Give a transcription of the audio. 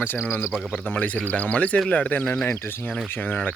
நம்ம சேனல் வந்து பார்க்க போகிறது மலை சீரியல் தாங்க. மலை சீரியலில் அடுத்து என்னென்ன இன்ட்ரெஸ்டிங்கான விஷயம் வந்து நடக்க.